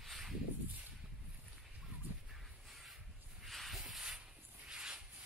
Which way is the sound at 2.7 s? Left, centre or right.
Centre.